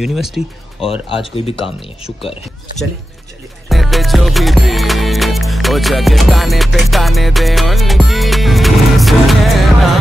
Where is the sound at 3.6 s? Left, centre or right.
Centre.